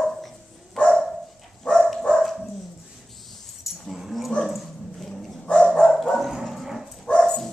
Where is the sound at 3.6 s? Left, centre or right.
Centre.